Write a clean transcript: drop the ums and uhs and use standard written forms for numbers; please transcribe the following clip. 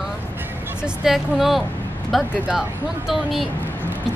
そしてこのバッグが本当に。